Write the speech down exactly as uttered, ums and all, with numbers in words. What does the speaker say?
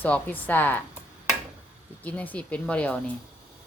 ซอกพิซซ่า สิกินจั่งซี้เป็นบ่เดี๋ยวนี้